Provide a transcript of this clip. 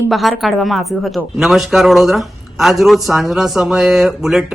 બહાર કાઢવામાં આવ્યો હતો. નમસ્કાર વડોદરા. આજ રોજ સાંજના સમયે બુલેટ.